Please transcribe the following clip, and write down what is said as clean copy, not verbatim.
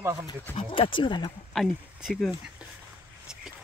나 찍어달라고? 아니, 지금.